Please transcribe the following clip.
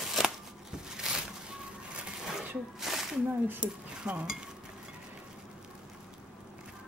直角内赤斑。